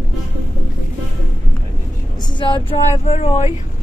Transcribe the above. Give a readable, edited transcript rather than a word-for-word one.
This is our driver, Roy.